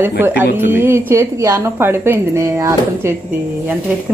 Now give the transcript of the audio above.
అది చేతికి యానో పడిపోయింది. నే అతని చేతిది ఎంత.